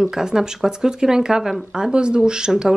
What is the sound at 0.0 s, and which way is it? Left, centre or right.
Speech, centre.